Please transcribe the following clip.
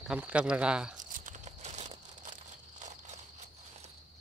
Cắm camera.